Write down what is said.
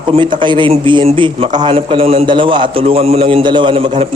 Kumita kay Rain BNB. Makahanap ka lang ng dalawa at tulungan mo lang yung dalawa na maghanap.